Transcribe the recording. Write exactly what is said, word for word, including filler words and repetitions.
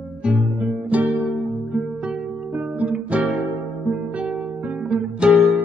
(no speech)